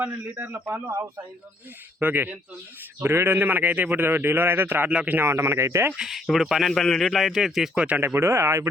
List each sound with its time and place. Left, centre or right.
0.0 s a man's voice: right
2.0 s speech: right
3.0 s a man's voice: right
4.9 s speech: centre
5.3 s speech: right
6.0 s speech: centre
6.7 s speech: centre
7.8 s speech: right
8.0 s speech: right